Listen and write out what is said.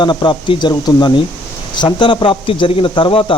ప్రాప్తి జరుగుతుందని, సంతాన ప్రాప్తి జరిగిన తర్వాత.